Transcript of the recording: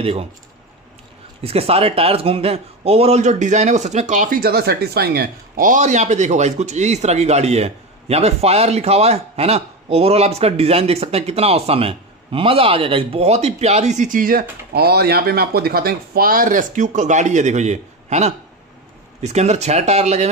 देखो इसके सारे टायर्स घूमते हैं। ओवरऑल जो डिज़ाइन है वो सच में काफ़ी ज़्यादा सेटिस्फाइंग है। और यहाँ पे देखो गाइस कुछ इस तरह की गाड़ी है, यहाँ पे फायर लिखा हुआ है, है ना। ओवरऑल आप इसका डिज़ाइन देख सकते हैं कितना औसम है, मज़ा आ गया गाइस, बहुत ही प्यारी सी चीज़ है। और यहाँ पे मैं आपको दिखाते हैं फायर रेस्क्यू गाड़ी है, देखो ये, है ना, इसके अंदर 6 टायर लगे हुए।